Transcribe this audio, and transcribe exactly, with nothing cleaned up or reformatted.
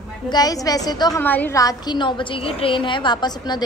Guys वैसे तो हमारी रात की नौ बजे की ट्रेन है वापस अपना।